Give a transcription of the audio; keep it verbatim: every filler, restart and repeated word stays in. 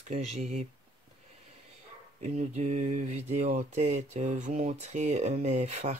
Que j'ai une ou deux vidéos en tête, euh, vous montrer euh, mes fards.